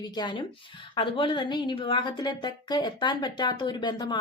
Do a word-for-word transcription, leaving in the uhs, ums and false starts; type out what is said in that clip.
ജീവിക്കാനും അതുപോലെ തന്നെ ഇനി വിവാഹത്തിലേക്ക് എത്താൻ പറ്റാത്ത ഒരു ബന്ധമാണ്.